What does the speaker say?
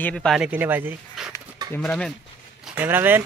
ये भी पानी पीने भाई जी। कैमरामैन। कैमरामैन।